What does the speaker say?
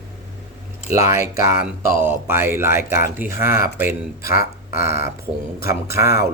รายการต่อไปรายการที่ 5 เป็นพระ ผงคำข้าว